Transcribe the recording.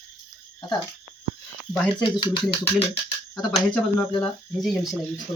आता बाहेरचं जे सोल्युशन आहे सुकलेलं आहे. आता बाहेरच्या बाजूने आपल्याला हे जे एमसीन आहे यूज करून.